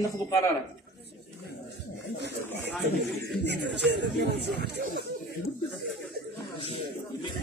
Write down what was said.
ناخذ قرارات.